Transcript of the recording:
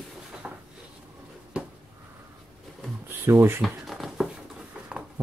Все очень.